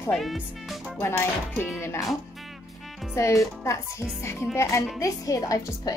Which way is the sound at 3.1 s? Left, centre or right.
Left.